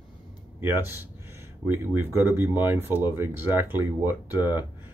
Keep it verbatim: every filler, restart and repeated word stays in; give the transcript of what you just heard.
Yes, we, we've got to be mindful of exactly what uh,